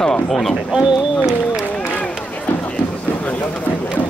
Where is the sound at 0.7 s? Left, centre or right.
Centre.